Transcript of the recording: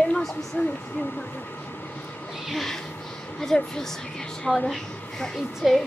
It must be something to do with my back. Yeah, I don't feel so good. Oh no, but you too.